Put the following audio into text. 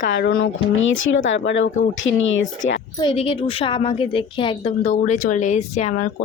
কারণ ও ঘুমিয়েছিল, তারপরে ওকে উঠিয়ে নিয়ে এসেছি। তো এদিকে রুষা আমাকে দেখে একদম দৌড়ে চলে এসেছে আমার।